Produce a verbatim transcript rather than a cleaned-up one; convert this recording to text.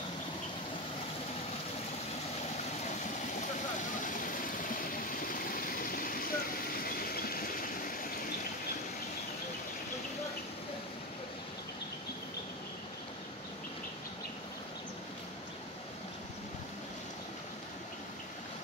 (no speech)